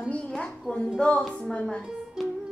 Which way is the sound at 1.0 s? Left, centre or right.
Centre.